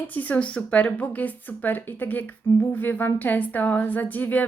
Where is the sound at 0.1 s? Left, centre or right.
Left.